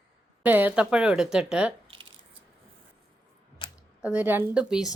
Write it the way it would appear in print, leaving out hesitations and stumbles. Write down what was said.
ഏത്തപ്പഴം എടുത്തിട്ട് അത് 2 പീസ്.